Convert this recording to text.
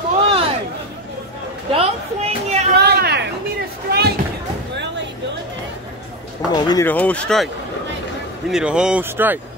Come on. Don't swing your arm. We need a strike. Really doing that? Come on, we need a whole strike. We need a whole strike.